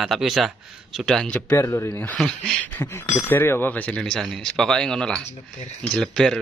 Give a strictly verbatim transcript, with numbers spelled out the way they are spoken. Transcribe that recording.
Nah, tapi sudah sudah jeber, lur, ini. Jeber ya apa bahasa Indonesia nih? Pokoknya ngono lah. Jeleber. Jeleber.